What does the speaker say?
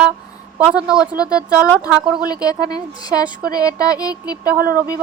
পছন্দ করছিল। তো চলো ঠাকুরগুলিকে এখানে শেষ করে এই ক্লিপটা হলো রবিবার।